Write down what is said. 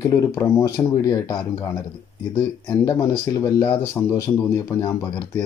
ഒരിക്കലും ഒരു promotion video ആയിട്ട് ആരും കാണരുത്. ഇത് എന്റെ മനസ്സിൽ വല്ലാതെ സന്തോഷം തോന്നിയപ്പോൾ ഞാൻ പകർത്തിയ.